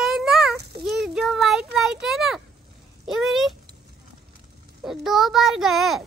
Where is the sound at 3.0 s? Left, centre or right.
Centre.